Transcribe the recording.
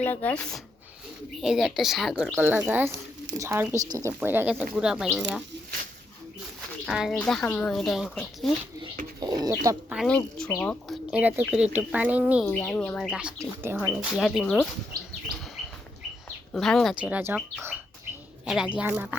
কলা গাছ, এই যে একটা সাগর কলা গাছ, ঝড় বৃষ্টিতে পড়ে গেছে গুড়া ভাঙ্গা। আর দেখামো এটা কি, এই যে একটা পানির জগ, এটাতে করে একটু পানি নিয়ে আমি আমার গাছটিতে ওখানে দিয়া দিব। ভাঙ্গা চোরা জগ, এটা দিয়ে আমরা।